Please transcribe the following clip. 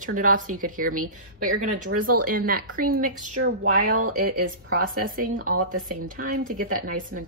Turned it off so you could hear me, but you're gonna drizzle in that cream mixture while it is processing all at the same time to get that nice and